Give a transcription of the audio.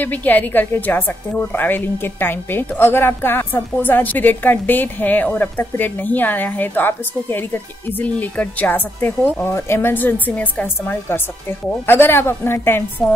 भी कैरी करके जा सकते हो ट्रैवलिंग के टाइम पे। तो अगर आपका सपोज आज पीरियड का डेट है और अब तक पीरियड नहीं आया है तो आप इसको कैरी करके इजीली लेकर जा सकते हो और इमरजेंसी में इसका इस्तेमाल कर सकते हो। अगर आप अपना टैम्पॉन